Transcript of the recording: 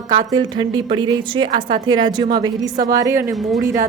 કાતિલ ઠંડી પડી રહી છે. આ સાથે રાજ્યમાં વહેલી સવારે અને મોડી રાત.